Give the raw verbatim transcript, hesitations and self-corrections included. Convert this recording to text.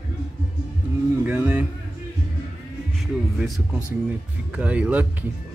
Não me engano, é. Deixa eu ver se eu consigo identificar ele aqui.